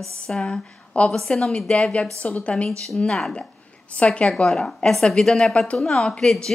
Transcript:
Ó, você não me deve absolutamente nada. Só que agora, ó, essa vida não é pra tu não, acredita.